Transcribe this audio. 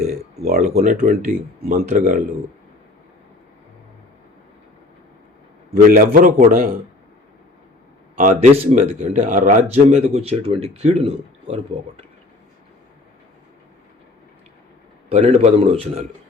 వాళ్ళకున్నటువంటి మంత్రగాళ్ళు వీళ్ళెవ్వరూ కూడా ఆ దేశం మీదకి, అంటే ఆ రాజ్యం మీదకి వచ్చేటువంటి కీడును వారు పోగొట్టలేరు. 12, 13 వచనాలు.